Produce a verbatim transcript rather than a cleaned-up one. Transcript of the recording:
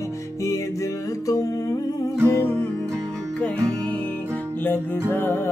ये दिल तुम बिन कहीं लगदा।